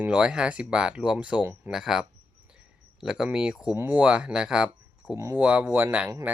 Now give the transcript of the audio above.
150 บาทรวมส่งนะครับ แล้วก็มีขุมวัวนะครับ ขุมวัววัวหนังนะ